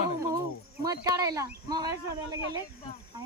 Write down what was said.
मध काढायला मावळ शोधायला गेले.